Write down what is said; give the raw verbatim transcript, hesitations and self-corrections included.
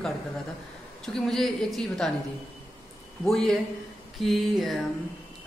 Record कर रहा था क्योंकि मुझे एक चीज़ बतानी थी, वो ये है कि।